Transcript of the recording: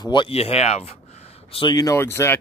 What you have, so you know exactly.